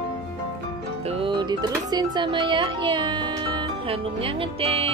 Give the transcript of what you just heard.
Tuh, diterusin sama Yahya. Hanumnya ngedance.